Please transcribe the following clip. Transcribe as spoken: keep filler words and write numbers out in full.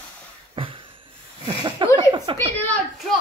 You didn't spit it out.